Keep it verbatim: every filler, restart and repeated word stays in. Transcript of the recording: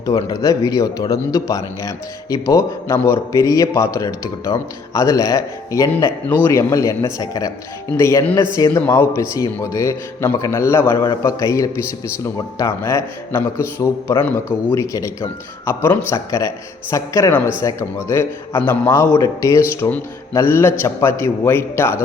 ஒட்டுன்றதை video தொடர்ந்து பாருங்கள். இப்போது நம்ம ஒரு பெரிய பாத்திரம் எடுத்துக்கிட்டோம். அதில் எண்ணெய் நூறு எம்எல் எண்ணெய் சேர்க்குறேன். இந்த எண்ணெய் சேர்ந்து மாவு பிசையும் போது நமக்கு நல்லா வழவழப்பாக கையில் பிசு பிசுன்னு ஒட்டாமல் நமக்கு சூப்பராக நமக்கு ஊறி கிடைக்கும். அப்புறம் சர்க்கரை சர்க்கரை நம்ம சேர்க்கும் போது அந்த மாவோட டேஸ்ட்டும் நல்ல சப்பாத்தி ஒயிட்டாக, அதாவது.